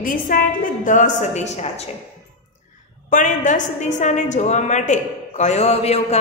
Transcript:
દિશા એટલે 10 દિશા છે, પણ એ 10 દિશાને જોવા માટે કયો અવયવ?